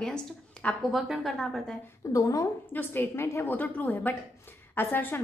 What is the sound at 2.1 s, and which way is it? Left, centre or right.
Speech, left.